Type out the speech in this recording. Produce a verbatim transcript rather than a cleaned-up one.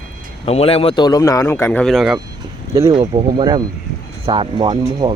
เอามื้อแรงมาโตลมหนาวน้ำกันครับพี่น้องครับอย่าลืมว่าผมมานำสาดหมอนพร้อม.